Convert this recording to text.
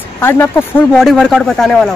आज मैं आपको full body workout बताने वाला हूँ।